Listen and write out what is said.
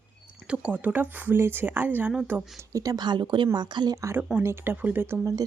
তো কতটা ফুলেছে। আর জানো তো, এটা ভালো করে মাখালে আরও অনেকটা ফুলবে। তোমাদের।